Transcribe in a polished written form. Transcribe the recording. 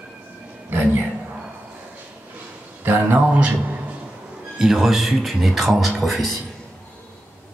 Daniel. D'un ange, il reçut une étrange prophétie.